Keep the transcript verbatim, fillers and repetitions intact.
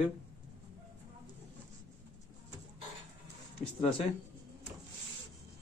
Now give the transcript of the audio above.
इस तरह से।